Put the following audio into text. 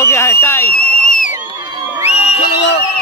हो गया है टाई।